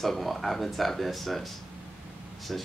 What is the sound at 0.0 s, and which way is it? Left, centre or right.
Speech, centre.